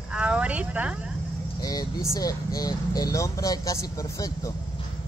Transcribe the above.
Ahorita. Dice el hombre casi perfecto.